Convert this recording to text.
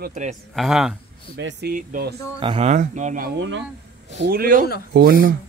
3. Ajá. Bessie 2. Ajá. Norma 1. Julio 1.